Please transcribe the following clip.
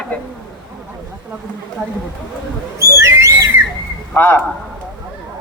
ಹಾ.